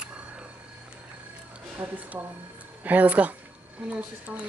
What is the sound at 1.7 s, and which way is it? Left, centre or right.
Speech, right.